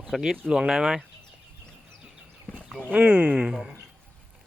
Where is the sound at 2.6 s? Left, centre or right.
Left.